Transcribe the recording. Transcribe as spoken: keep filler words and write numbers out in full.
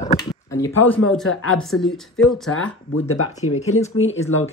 And your post motor absolute filter with the bacteria killing screen is located.